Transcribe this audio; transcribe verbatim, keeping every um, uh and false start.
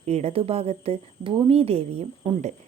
ഇടതുഭാഗത്ത് ഭൂമിദേവിയും ഉണ്ട്.